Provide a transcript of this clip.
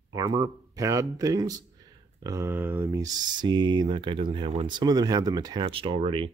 armor pad things. Let me see. That guy doesn't have one. Some of them have them attached already.